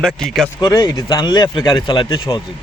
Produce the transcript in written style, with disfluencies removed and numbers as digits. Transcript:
কি কাজ করে এটা জানলে আপনি গাড়ি চালাতে সহজ হইবে।